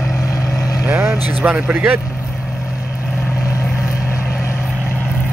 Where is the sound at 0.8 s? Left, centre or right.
Right.